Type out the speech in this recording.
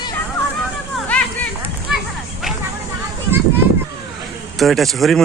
তো এটা হচ্ছে হরি।